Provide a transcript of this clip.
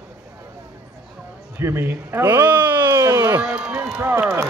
Jimmy Elling and Lara Mizar.